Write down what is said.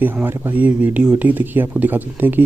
हमारे पास ये वीडियो है, ठीक। देखिए आपको दिखा देते हैं कि।